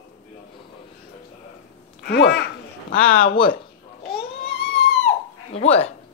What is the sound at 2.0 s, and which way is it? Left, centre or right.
Speech, left.